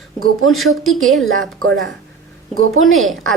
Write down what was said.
গোপন শক্তিকে লাভ করা, গোপনে।